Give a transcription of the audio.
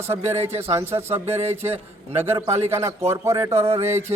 સભ્ય રહે છે, સાંસદ સભ્ય રહે છે, નગરપાલિકાના કોર્પોરેટરો રહે છે.